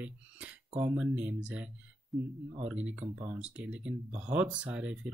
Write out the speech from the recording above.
Common names है organic compounds के, लेकिन बहुत सारे फिर।